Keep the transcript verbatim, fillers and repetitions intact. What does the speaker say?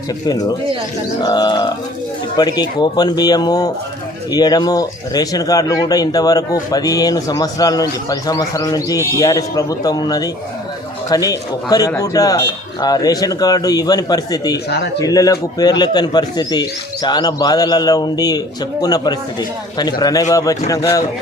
చెప్పిండ్రు. ఆ, ఇప్పటికీ కూపన్ బియ్యము ఇవ్వడము, రేషన్ కార్డులు కూడా ఇంతవరకు పదిహేను సంవత్సరాల నుంచి, పది సంవత్సరాల నుంచి టీఆర్ఎస్ ప్రభుత్వం ఉన్నది. కానీ ఒక్కరికి కూడా ఆ రేషన్ కార్డు ఇవ్వని పరిస్థితి, పిల్లలకు పేర్లెక్కని పరిస్థితి, చాలా బాధలలో ఉండి చెప్పుకున్న పరిస్థితి. కానీ ప్రణయ్ బాబు వచ్చినాక.